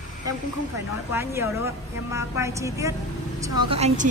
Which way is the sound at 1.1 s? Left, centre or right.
Centre.